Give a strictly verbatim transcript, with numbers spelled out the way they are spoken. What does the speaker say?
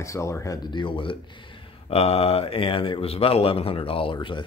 Seller had to deal with it. Uh, and it was about eleven hundred dollars, I